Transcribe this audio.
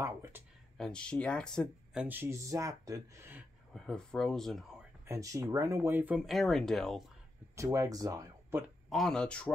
It, and she zapped it with her frozen heart, and she ran away from Arendelle to exile. But Anna